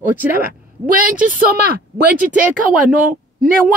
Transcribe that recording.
Okiraba? Bwe nkisoma, bwe nkiteeka wano ne.